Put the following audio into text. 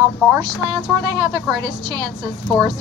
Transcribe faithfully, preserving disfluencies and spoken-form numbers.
Marshlands where they have the greatest chances for